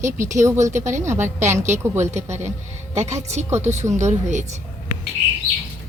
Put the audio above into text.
পিঠেও বলতে পারেন, আবার প্যানকেকও বলতে পারেন। দেখাচ্ছি কত সুন্দর হয়েছে।